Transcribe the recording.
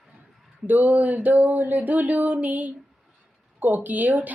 দোল দোল দুলুনি, কোঁকিয়ে ওঠা।